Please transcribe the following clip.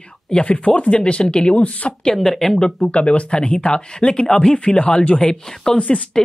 या फिर fourth generation के लिए, उन सब के अंदर M.2 का व्यवस्था नहीं था। लेकिन अभी फिलहाल जो है कंसिस्टेंट।